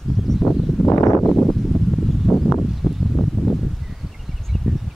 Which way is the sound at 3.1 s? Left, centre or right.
Centre.